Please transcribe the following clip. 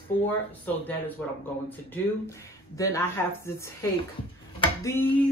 For, so that is what I'm going to do. Then I have to take these.